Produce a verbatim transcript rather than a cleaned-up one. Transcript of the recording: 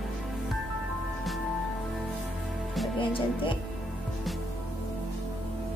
Lagi yang cantik.